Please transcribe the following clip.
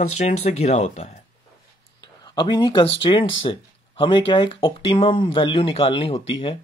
Constraint से घिरा होता है। अब इन्हीं कंस्ट्रेंट से हमें क्या एक ऑप्टिमम वैल्यू निकालनी होती है।